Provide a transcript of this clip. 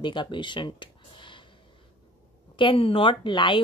देगा patient. Can not lie.